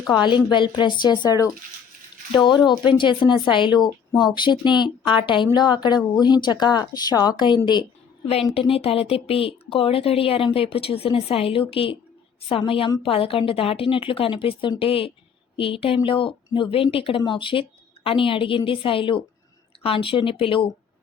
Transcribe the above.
Calling bell press చేశాడు. Door open చేసిన శైలు మోక్షిత్ని ఆ టైంలో అక్కడ ఊహించక షాక్ అయింది. వెంటనే తల తిప్పి గోడ గడియారం వైపు చూసిన శైలుకి సమయం 11 దాటినట్లు కనిపిస్తుంటే, ఈ టైంలో నువ్వేంటి ఇక్కడ మోక్షిత్ అని అడిగింది శైలు. అంశుని పిలువు.